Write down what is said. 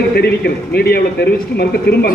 தெரிவிக்கிறது, மீடியாவில் தெரிவிச்சுட்டு மறுக்க திரும்ப.